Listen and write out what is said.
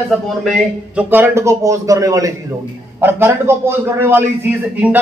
Upon में जो current को पोज करने वाली चीज होगी, और करंट को पोज करने वाली चीज।